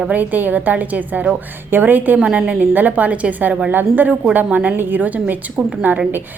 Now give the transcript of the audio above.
ఎవరైతే ఎగతాళి చేశారో, ఎవరైతే మనల్ని నిందల పాలు చేశారో వాళ్ళందరూ కూడా మనల్ని ఈరోజు మెచ్చుకుంటున్నారండి.